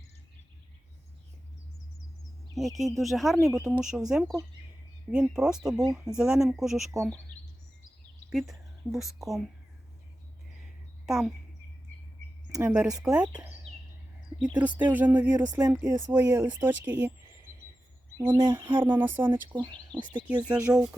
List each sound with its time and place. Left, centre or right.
2.7 s speech: centre
8.3 s speech: centre
10.6 s a sound: centre
12.5 s speech: centre
13.2 s speech: centre
14.8 s speech: centre
18.2 s speech: centre
20.5 s speech: centre